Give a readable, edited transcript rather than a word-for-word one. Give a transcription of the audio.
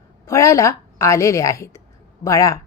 फळाला आलेले आहेत. बाळा.